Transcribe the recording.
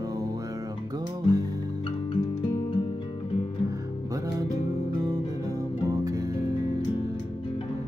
Know where I'm going, but I do know that I'm walking.